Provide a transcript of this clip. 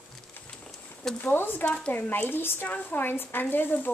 The bulls got their mighty strong horns under the